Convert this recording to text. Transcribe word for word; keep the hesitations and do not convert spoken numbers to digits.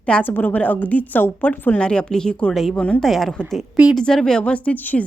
त्याचबरोबर अगदी चौपट फुलणारी आपली ही कुरडई बनून तयार होते. पीठ जर व्यवस्थित शिज